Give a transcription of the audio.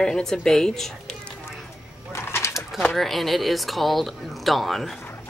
And it's a beige color, and it is called Dawn.